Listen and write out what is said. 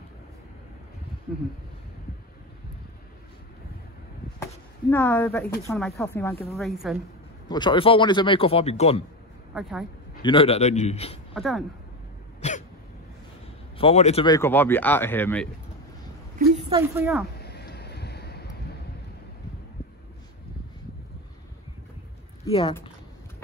Mm-hmm. No, but he keeps trying to make off and he won't give a reason. If I wanted to make off, I'd be gone. Okay. You know that, don't you? I don't. If I wanted to make off, I'd be out of here, mate. Can you stay where you are? Yeah.